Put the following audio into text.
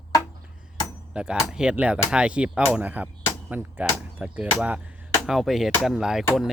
แล้วก็เฮ็ดแล้วก็ถ่ายคลิปเอานะครับ มันก็ถ้าเกิดว่าเฮาไปเฮ็ดกันหลายคน